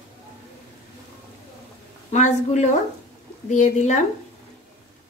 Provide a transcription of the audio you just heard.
মাছগুলো দিয়ে দিলাম।